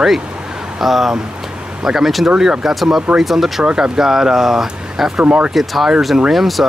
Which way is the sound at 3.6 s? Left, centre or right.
Centre.